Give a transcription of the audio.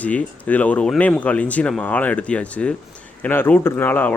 இதில் ஒரு 1.75 இன்ச்சு நம்ம ஆழம் எடுத்தியாச்சு. ஏன்னா ரூட்டுனால.